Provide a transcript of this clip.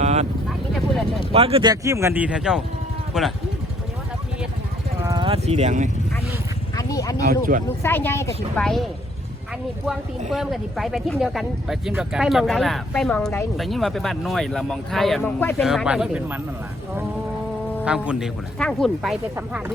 ด มีแต่ผู้เลิศเลย ว่าคือแท็กทีมกันดีแท้เจ้าพุ่นน่ะปาดสีแดงนี่ อันนี้ เอาจวด ลูกไส้ใหญ่ก็สิไป อันนี้พวงตีนเพิ่มก็สิไปไปทีมเดียวกัน ไปจิ้มเดียวกัน ไปหมองใดไปหมองใดนี่ แต่ยิ่งมาไปบ้านน้อยละมองไทยอ่ะ หมองควายเป็นหมัน เออบ้าน เป็นมันนั่นล่ะ โอ้ ทางพุ่นเด้พุ่นน่ะ ทางพุ่นไปไปสัมภาษณ์